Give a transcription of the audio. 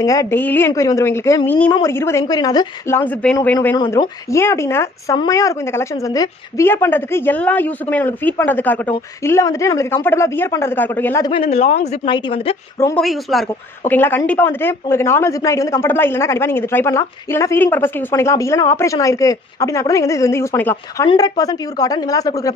Daily enquiry வந்துரும் எங்களுக்கு. Minimum ஒரு 20 என்கொயரினாவது லாங் ஜிப் வேணும் வேணும் வேணும்னு வந்துரும். ஏன் அப்படின்னா செம்மையா இருக்கும் இந்த கலெக்ஷன்ஸ் வந்து வியர் பண்றதுக்கு எல்லா யூஸுக்குமே, நம்மளுக்கு ஃபீட் பண்றதுக்கா இருக்கட்டும், இல்ல வந்துட்டு நம்மளுக்கு கம்ஃபர்டபுளா வியர் பண்றதுக்கா இருக்கட்டும், எல்லாத்துக்குமே இந்த long zip nightie வந்துட்டு ரொம்பவே யூஸ்ஃபுல்லா இருக்கும். ஓகேங்களா? கண்டிப்பா வந்துட்டு உங்களுக்கு normal zip nightie வந்து கம்ஃபர்டபுளா இல்லைனா கண்டிப்பா நீங்க இது ட்ரை பண்ணலாம். இல்லைனா ஃபீடிங் பர்பஸ்க்கு யூஸ் பண்ணிக்கலாம். அப்படி இல்லைனா ஆபரேஷன் ஆயிருக்கு அப்படின்னா கூட நீங்க வந்து இது வந்து யூஸ் பண்ணிக்கலாம். 100% pure cotton. நிமலாஸ்ல கொடுக்குற.